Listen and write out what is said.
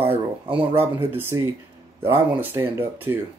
Viral. I want Robinhood to see that I want to stand up too.